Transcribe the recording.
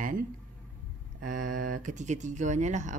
Ketiga-tiganya lah.